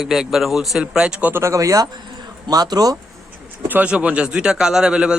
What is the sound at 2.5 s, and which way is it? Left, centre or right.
Speech, right.